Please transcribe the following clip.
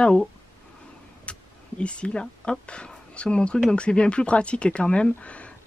Là-haut, ici, là, hop, sur mon truc, donc c'est bien plus pratique quand même.